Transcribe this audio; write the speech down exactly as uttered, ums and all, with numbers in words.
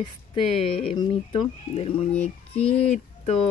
Este mito del muñequito.